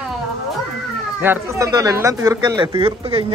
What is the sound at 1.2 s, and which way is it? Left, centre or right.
Speech, centre.